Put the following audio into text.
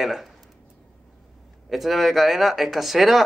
Esta llave de cadena es casera.